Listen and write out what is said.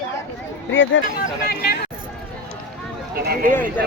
प्रिय धर.